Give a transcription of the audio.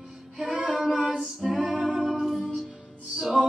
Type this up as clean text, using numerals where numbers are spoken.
And I stand so.